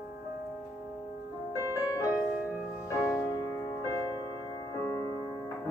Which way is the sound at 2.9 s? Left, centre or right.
Left.